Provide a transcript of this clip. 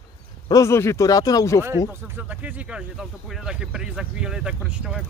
Rozložit to, dát to na užovku. Ale to jsem se taky říkal, že tam to půjde taky pryč za chvíli, tak proč to jako.